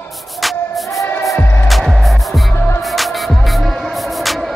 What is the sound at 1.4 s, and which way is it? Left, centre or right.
Music, left.